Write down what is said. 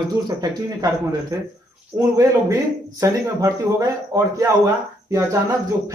मजदूर सब फैक्ट्री में कार्य कर रहे थे, उन वे लोग भी सैनिक में भर्ती हो गए। और क्या हुआ कि अचानक जो।